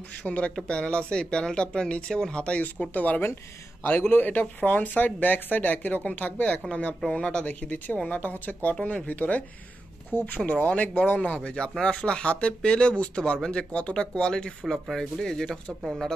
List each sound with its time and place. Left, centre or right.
0.2 s speech: left
3.8 s speech: left; by 7.4 s centre
7.4 s speech: left; by 15.6 s centre